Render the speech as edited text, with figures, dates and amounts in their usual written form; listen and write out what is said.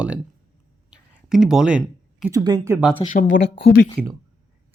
তিনি বলেন, কিছু ব্যাংকের বাঁচার সম্ভাবনা খুবই ক্ষীণ।